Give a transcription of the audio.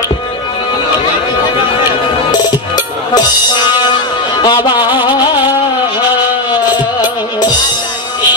আমার।